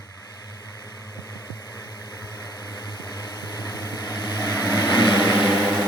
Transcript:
(no speech)